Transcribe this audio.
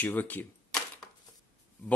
Aqui.